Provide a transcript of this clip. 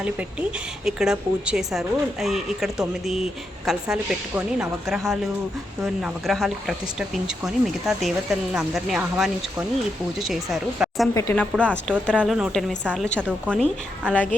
పెట్టి ఇక్కడ పూజ చేశారు. ఇక్కడ 9 కలశాలు పెట్టుకొని నవగ్రహాలు ప్రతిష్ఠించుకొని మిగతా దేవతలను అందరినీ ఆహ్వానించుకొని ఈ పూజ చేశారు. కలశం పెట్టినప్పుడు అష్టోత్తరాలు 108 సార్లు చదువుకొని అలాగే.